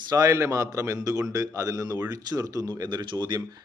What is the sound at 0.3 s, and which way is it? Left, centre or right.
A man's voice, right.